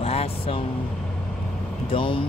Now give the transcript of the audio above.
Basong Dome.